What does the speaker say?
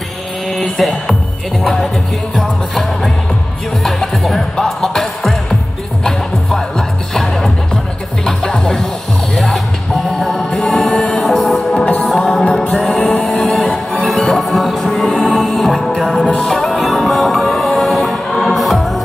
Easy. Eating like a King Kong, but serving. You say just hurt about my best friend. This game we fight like a shadow. They tryna get things out we move. Yeah. I just wanna play. That's my dream. We're gonna show you my way.